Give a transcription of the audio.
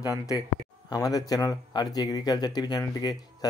জানতে আমাদের চ্যানেল আরজি agriculture TV চ্যানেলটিকে।